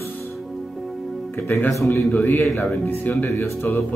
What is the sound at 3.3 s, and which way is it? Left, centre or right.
Speech, left.